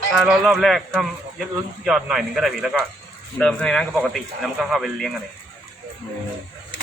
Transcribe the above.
ถ้ารอบแรกทำหยอดหน่อยหนึ่งก็ได้พี่แล้วก็เติมในนั้นก็ปกติแล้วมันก็เข้าไปเลี้ยงกันเอง อืม